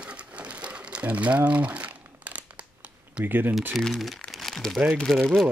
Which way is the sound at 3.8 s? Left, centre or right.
Centre.